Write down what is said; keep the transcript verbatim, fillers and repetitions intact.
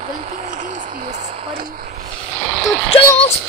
गलती होगी उसके लिए सॉरी। तो चलो।